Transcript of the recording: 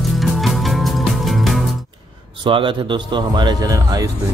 स्वागत है दोस्तों हमारे चैनल आयुष।